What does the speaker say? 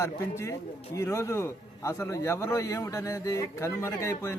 అర్పించి ఈరోజు అసలు ఎవరో ఏమిటనేది కనుమరుగైపోయిన.